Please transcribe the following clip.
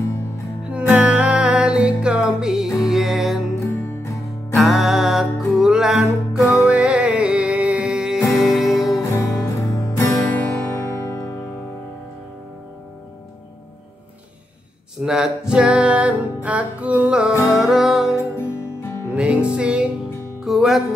Nalika biyen aku lan kowe. Senajan aku lara ning si kuat.